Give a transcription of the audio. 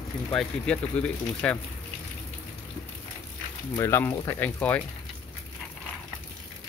Xin quay chi tiết cho quý vị cùng xem. 15 mẫu thạch anh khói.